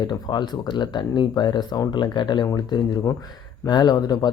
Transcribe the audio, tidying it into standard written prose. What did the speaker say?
Falls பக்கத்தில் தண்ணி பாயிற சவுண்டெல்லாம் கேட்டாலே உங்களுக்கு தெரிஞ்சிருக்கும். மேலே வந்துட்டு.